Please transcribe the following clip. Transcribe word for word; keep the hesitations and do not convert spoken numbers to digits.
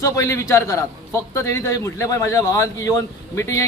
पयलीं विचार करात. फक्त तेणी थंय म्हटलें पळय म्हाज्या भावान की येवन मिटिंगेक.